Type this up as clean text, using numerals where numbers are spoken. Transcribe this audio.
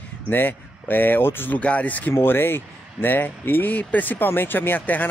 Né? Outros lugares que morei, né? E principalmente a minha terra.